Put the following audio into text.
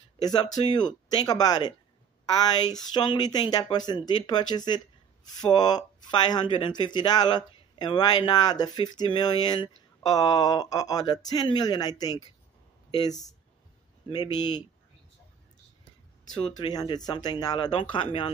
It's up to you. Think about it. I strongly think that person did purchase it for $550. And right now, the 50 million or the 10 million, I think, is maybe two, 300 something dollar. Don't count me on.